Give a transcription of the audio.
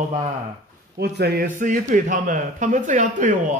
老板，我真心实意对他们，他们这样对我。